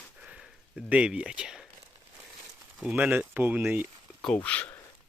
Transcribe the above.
9. У мене повний ковш.